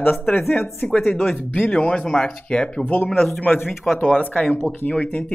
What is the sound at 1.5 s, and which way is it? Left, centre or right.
Speech, left.